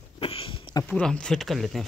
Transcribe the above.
अब पूरा हम फिट कर लेते हैं।